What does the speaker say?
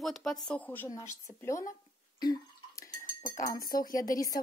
Вот подсох уже наш цыпленок. Пока он сох, я дорисовала.